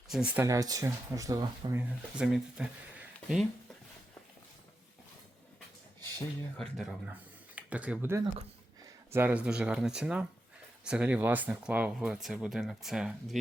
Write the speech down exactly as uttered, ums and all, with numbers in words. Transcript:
З інсталяцією, можливо, помі- замітити. І ще є гардеробна. Такий будинок. Зараз дуже гарна ціна. Взагалі власник вклав в цей будинок це.